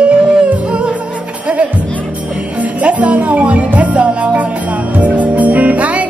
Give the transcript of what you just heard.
That's all I wanted. That's all I wanted, Mama. I ain't